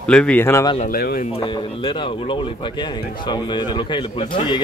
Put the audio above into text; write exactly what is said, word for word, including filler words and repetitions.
Løvi, han har valgt at lave en øh, lettere ulovlig parkering, som øh, det lokale politi ikke.